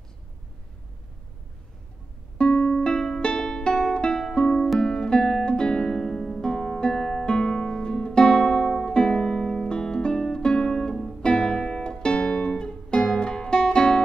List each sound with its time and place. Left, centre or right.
2.3 s music: centre
6.4 s music: centre